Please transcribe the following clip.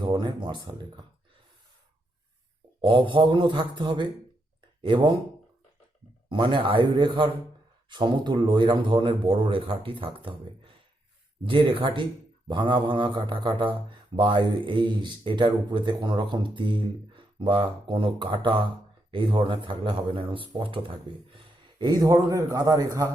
ধরনের মার্শাল রেখা অভগ্ন থাকতে হবে এবং মানে আয়ুরেখার সমতুল্য এরম ধরনের বড় রেখাটি থাকতে হবে। যে রেখাটি ভাঙা ভাঙা, কাটা কাটা বা এটার উপরেতে কোনো রকম তিল বা কোনো কাটা এই ধরনের থাকলে হবে না, এরকম স্পষ্ট থাকবে। এই ধরনের গাঁদা রেখা।